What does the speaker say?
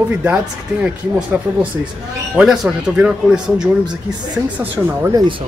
Novidades que tem aqui, mostrar pra vocês. Olha só, já tô vendo uma coleção de ônibus aqui sensacional. Olha isso, ó.